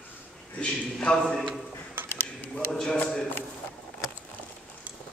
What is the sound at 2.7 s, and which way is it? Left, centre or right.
Speech, centre.